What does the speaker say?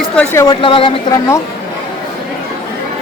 दिसतोय शेवटला बघा मित्रांनो.